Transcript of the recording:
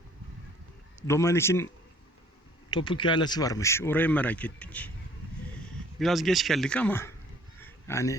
Domanik'in Topuk Yaylası varmış. Orayı merak ettik. Biraz geç geldik ama yani.